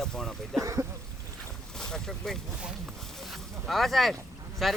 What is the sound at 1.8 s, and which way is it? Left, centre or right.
Speech, centre.